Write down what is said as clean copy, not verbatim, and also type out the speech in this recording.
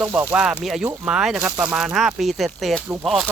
ต้องบอกว่ามีอายุไม้นะครับประมาณ 5 ปีเศษๆลุงผอ.